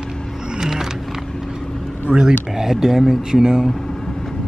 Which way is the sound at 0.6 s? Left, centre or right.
Centre.